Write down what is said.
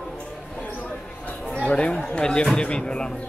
ഇവിടെയും വലിയ വലിയ മീനുകളാണ്.